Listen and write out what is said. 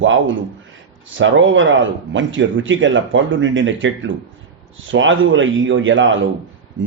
బావులు, సరోవరాలు, మంచి రుచిగల పళ్ళు నిండిన చెట్లు, స్వాదుల జలాలు.